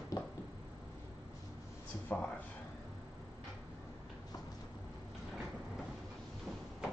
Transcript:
To 5.